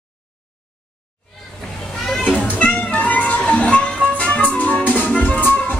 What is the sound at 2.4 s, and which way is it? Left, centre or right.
Music, left.